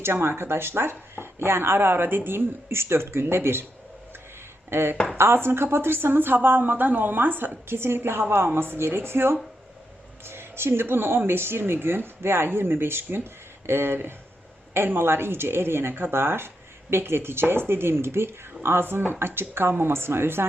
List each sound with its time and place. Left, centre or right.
0.0 s speech: right
4.7 s speech: right